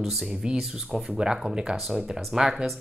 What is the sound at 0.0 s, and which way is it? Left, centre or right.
Speech, centre.